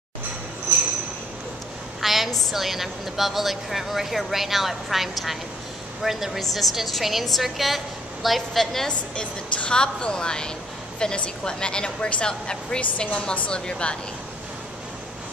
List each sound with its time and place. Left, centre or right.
2.0 s a woman's voice: centre
8.8 s a woman's voice: centre